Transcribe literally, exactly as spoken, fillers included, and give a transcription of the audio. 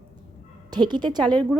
ঢেকিতে চালের গুঁড়ো।